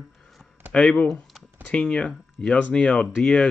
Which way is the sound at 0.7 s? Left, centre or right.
Centre.